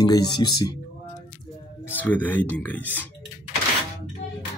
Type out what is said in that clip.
Guys, you see, this is where they're hiding, guys.